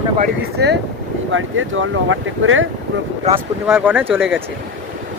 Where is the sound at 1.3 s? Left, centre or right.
Right.